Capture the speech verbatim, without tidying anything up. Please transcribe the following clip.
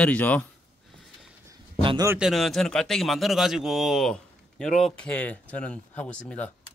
자, 넣을 때는 저는 깔때기 만들어 가지고 이렇게 저는 하고 있습니다.